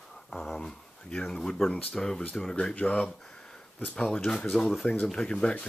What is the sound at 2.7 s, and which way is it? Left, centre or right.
Speech, left.